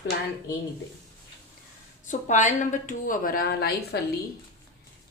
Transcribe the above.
Plan ಏನಿದೆ? So ಪೈಲ್ number 2 ಅವರ ಲೈಫಲ್ಲಿ.